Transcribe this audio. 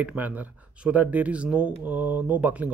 Manner so that there is no buckling.